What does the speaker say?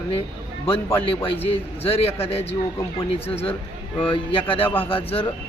बंद पाडले पाहिजे. जर एखाद्या जिओ कंपनीचं जर एखाद्या भागात जर